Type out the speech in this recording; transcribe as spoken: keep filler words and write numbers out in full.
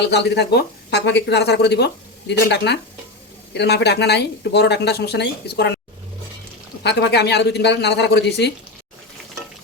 জাল দিতে থাকবো, ফাঁকে ফাঁকে একটু নাড়াচাড়া করে দিব। দিয়ে দিলাম ডাকনা। এটার মাপে ডাকনা নাই, একটু বড় ডাকনাটা, সমস্যা নেই, কিছু করার। ফাঁকে ফাঁকে আমি আরও দুই তিনবার নাড়াচাড়া করে দিয়েছি।